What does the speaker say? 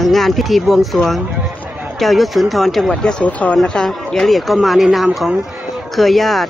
งานพิธีบวงสรวง เจ้ายศสุนทรจังหวัดยโสธรนะคะยายละเอียดก็มาในนามของเครือญาติ